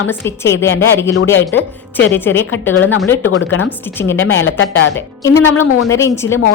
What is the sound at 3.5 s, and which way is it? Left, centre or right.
Speech, left.